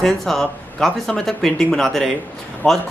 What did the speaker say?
हुसैन साहब काफ़ी समय तक पेंटिंग बनाते रहे और।